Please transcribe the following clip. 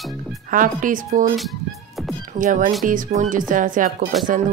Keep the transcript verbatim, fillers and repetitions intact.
Half tea spoon या one teaspoon, जिस तरह से आपको पसंद हो।